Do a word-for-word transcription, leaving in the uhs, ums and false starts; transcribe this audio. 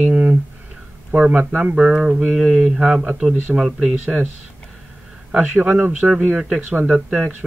Format number, we have a two decimal places. As you can observe here, text one dot text.